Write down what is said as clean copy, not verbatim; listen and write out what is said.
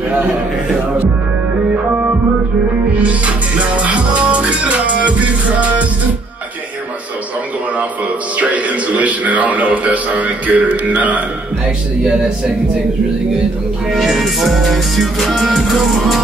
Now how could I be pressed? I can't hear myself, so I'm going off of straight intuition, and I don't know if that sounded good or not. Actually, yeah, that second take was really good. I'm gonna keep it.